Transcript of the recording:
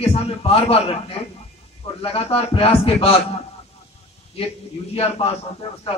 के सामने बार बार रखते हैं और लगातार प्रयास के बाद ये यूजीआर पास होते हैं। उसका।